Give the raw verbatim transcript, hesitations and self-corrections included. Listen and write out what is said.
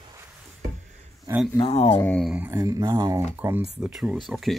And now, and now comes the truth. Okay.